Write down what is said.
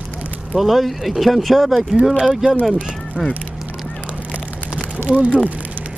Vallahi kemçeye bekliyor, el gelmemiş. Evet. Öldüm.